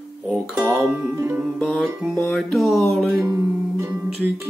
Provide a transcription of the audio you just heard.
Oh, come back, my darling, to